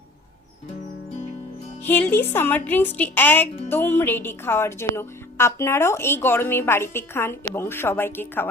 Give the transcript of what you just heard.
Healthy summer ড্রিঙ্কসটি একদম ready খাওয়ার জন্য। আপনারাও এই গরমে বাড়িতে খান এবং সবাইকে খাওয়ান।